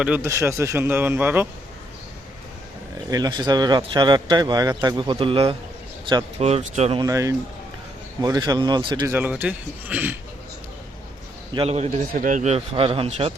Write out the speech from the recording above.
উদ্দেশ্য আছে সুন্দরবন 12। এই লঞ্চটি ছাড়বে রাত 8:30টায়। বাঘাত থাকবে ফতুল্লা, চাঁদপুর, চরমোনাই, বরিশাল, নলছিটি, ঝালকাঠি। ঝালকাঠি থেকে ছেড়ে আসবে ফারহান 7।